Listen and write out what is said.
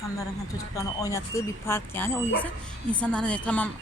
İnsanların hani çocuklarını oynattığı bir park yani. O yüzden insanlar hani tamam.